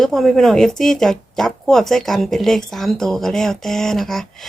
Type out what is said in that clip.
พ่อแม่พี่น้อง FC จะจับควบใส่กันเป็นเลข3ตัวก็แล้วแต่นะคะ